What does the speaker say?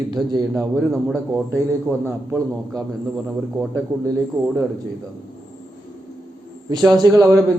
യുദ്ധം ചെയ്യേണ്ട, അവർ നമ്മുടെ കോട്ടയിലേക്ക് വന്ന അപ്പോൾ നോക്കാം എന്ന് പറഞ്ഞ് അവർ കോട്ടക്കുള്ളിലേക്ക് ഓടുകയാണ് ചെയ്തത്. വിശ്വാസികൾ അവരെ.